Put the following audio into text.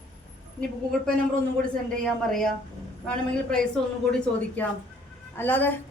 ഇനി Google Pay number ഒന്നും കൂടി സെൻഡ് ചെയ്യാൻ പറയാം. വേണമെങ്കിൽ പ്രൈസ് ഒന്നും കൂടി ചോദിക്കാം. അല്ലാതെ.